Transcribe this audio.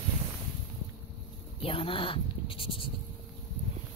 Yana.